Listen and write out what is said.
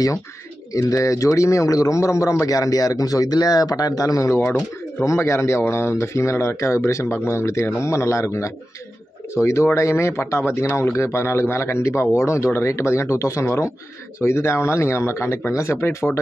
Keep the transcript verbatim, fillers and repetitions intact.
இந்த ஜோடியுமே உங்களுக்கு ரொம்ப ரொம்ப ரொம்ப கேரண்டியாக இருக்கும். ஸோ இதில் பட்டா எடுத்தாலும் உங்களுக்கு ஓடும், ரொம்ப கேரண்டியாக ஓடும். இந்த ஃபீமேலோட ரெக்க வைப்ரேஷன் பார்க்கும்போது உங்களுக்கு தெரியும், ரொம்ப நல்லா இருக்குங்க. ஸோ இதோடையுமே பட்டா பார்த்தீங்கன்னா உங்களுக்கு பதினாலுக்கு மேலே கண்டிப்பாக ஓடும். இதோட ரேட்டு பார்த்தீங்கன்னா டூ தௌசண்ட் வரும். ஸோ இது தேவைனாலும் நீங்கள் நம்மளை கான்டாக்ட் பண்ணலாம். Separate photo.